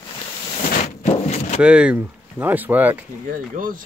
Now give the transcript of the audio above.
Boom. Nice work. There he goes.